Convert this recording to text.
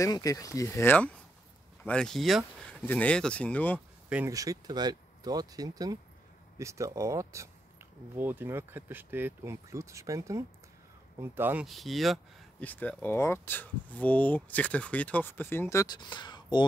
Gehe ich hierher, weil hier in der Nähe, das sind nur wenige Schritte, weil dort hinten ist der Ort, wo die Möglichkeit besteht, um Blut zu spenden. Und dann hier ist der Ort, wo sich der Friedhof befindet.